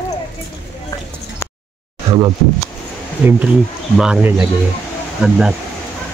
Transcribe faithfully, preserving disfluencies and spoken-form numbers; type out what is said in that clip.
हम अब एंट्री मारने लगे हैं अंदर।